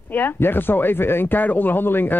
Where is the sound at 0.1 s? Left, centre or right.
Left.